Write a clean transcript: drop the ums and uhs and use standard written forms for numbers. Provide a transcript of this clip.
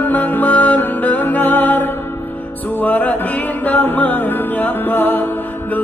Mendengar suara indah menyapa.